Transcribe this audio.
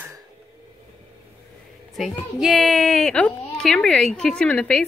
Say, yay! Oh, Cambria, you kicked him in the face.